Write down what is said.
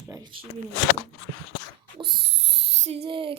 Belki, bilmiyorum. O size.